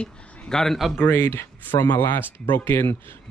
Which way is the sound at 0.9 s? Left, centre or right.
Left.